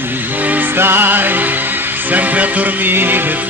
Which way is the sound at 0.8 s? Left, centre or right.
Right.